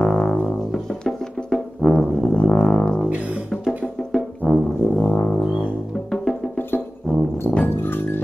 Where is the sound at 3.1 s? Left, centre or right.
Right.